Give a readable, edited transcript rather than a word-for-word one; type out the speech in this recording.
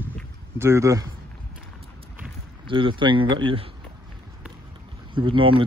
Do the thing that you would normally